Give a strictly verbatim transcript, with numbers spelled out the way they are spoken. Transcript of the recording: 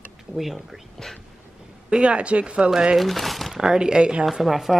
We hungry. We got Chick-fil-A. I already ate half of my fries.